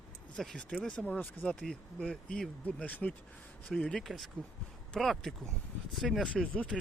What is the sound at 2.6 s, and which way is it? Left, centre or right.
Speech, left.